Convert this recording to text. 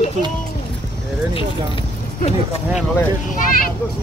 Yeah, they need to come handle that.